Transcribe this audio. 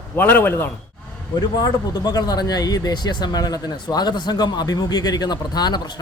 വളരെ വലുതാണ്. ഒരുപാട് പുതുമകൾ നിറഞ്ഞ ഈ ദേശീയ സമ്മേളനത്തിന് സ്വാഗത സംഘം അഭിമുഖീകരിക്കുന്ന പ്രധാന പ്രശ്നം.